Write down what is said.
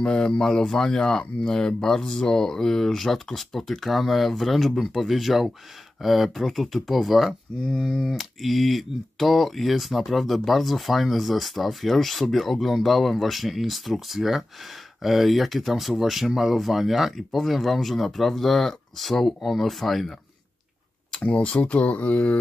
Malowania bardzo rzadko spotykane, wręcz bym powiedział prototypowe, i to jest naprawdę bardzo fajny zestaw. Ja już sobie oglądałem właśnie instrukcję, jakie tam są właśnie malowania i powiem Wam, że naprawdę są one fajne. Bo są to